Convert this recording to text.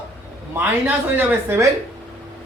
Minus হয়ে যাবে 7।